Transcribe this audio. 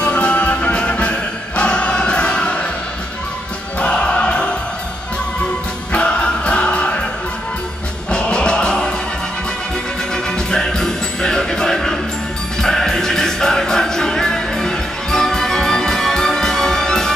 Nel blu, negli occhi tuoi blu, felici di stare qua giù.